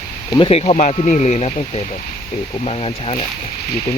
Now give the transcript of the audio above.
ผมไม่เคยเข้ามาที่นี่เลยนะตั้งแต่แบบผมมางานช้างเนี่ยอยู่ตรง